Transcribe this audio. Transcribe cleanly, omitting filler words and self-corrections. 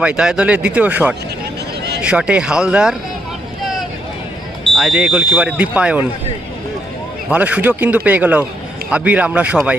তাই দলের দ্বিতীয় শটে হালদার, আর গোলকিপারে দীপায়ন। ভালো সুযোগ কিন্তু পেয়ে গেল আবির আমরা সবাই।